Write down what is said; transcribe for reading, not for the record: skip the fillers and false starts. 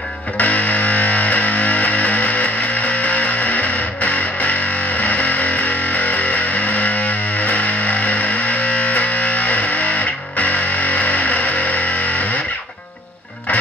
(no speech)